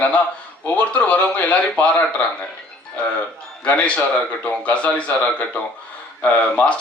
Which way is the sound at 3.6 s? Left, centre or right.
Centre.